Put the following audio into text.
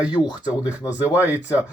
Юг, це у них називається.